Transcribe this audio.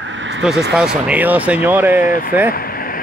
Esto es Estados Unidos, señores, ¿eh?